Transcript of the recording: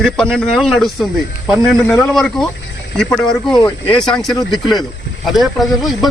ఇది 12 నెలలు నడుస్తుంది. 12 నెలల వరకు ఇప్పటి వరకు ఏ శాంక్షన్ దిక్కులేదు. అదే ప్రజలు ఇబ్బంది.